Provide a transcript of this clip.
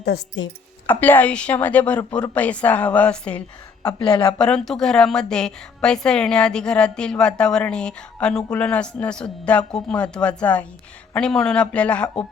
असते. आपल्या आयुष्यामध्ये भरपूर पैसा हवा असेल आपल्याला, परंतु घरामध्ये पैसा येण्याआधी घरातील वातावरण हे अनुकूलन असणंसुद्धा खूप महत्त्वाचं आहे आणि म्हणून आपल्याला हा.